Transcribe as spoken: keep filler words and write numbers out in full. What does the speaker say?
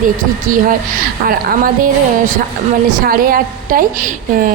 দেখি কী হয়। আর আমাদের মানে সাড়ে আটটায়।